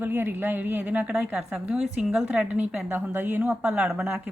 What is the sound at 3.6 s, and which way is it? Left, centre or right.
Speech, centre.